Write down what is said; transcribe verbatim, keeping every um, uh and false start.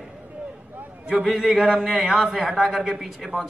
जो बिजली घर हमने यहां से हटा करके पीछे पहुंचा।